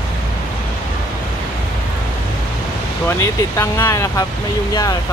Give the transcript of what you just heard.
ตัวนี้ติดตั้งง่ายนะครับ ไม่ยุ่งยากครับ